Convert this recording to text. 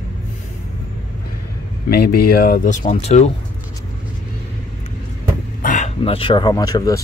Maybe this one too. I'm not sure how much of this